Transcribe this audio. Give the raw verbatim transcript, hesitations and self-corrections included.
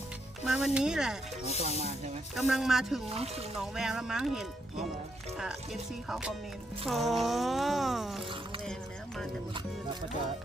มาวันนี้แหละ ของกำลังมาใช่ไหม กำลังมาถึงถึงหนองแวงแล้วมั้งเห็นเห็นอ่า FC เขาคอมเมนต์ อ๋อ หนองแวงแล้วมาแต่เมื่อคืน เราก็จะ